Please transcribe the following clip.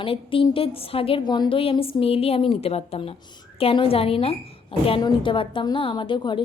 মানে তিনটে শাকের গন্ধই আমি, স্মেলই আমি নিতে পারতাম না। কেন জানি না কেন নিতে পারতাম না। আমাদের ঘরে।